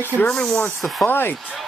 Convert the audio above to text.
German wants to fight.